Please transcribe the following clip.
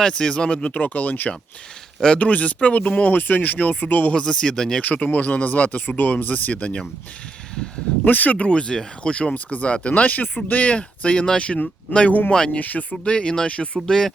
Нації, з вами Дмитро Каланча. Друзі, з приводу мого сьогоднішнього судового засідання, якщо то можна назвати судовим засіданням. Ну що, друзі, хочу вам сказати, наші суди — це є наші найгуманніші суди, і наші суди.